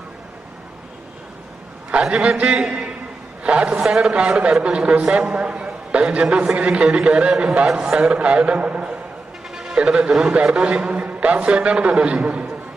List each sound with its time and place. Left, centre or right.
1.9 s a man's voice: right
9.6 s a man's voice: centre